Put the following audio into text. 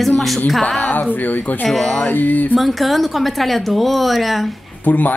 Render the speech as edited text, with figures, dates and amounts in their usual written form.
Mesmo machucado, imparável e continuar e mancando com a metralhadora. Por mais